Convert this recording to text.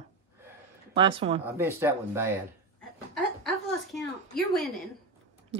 Last one. I missed that one bad. I've lost count. You're winning.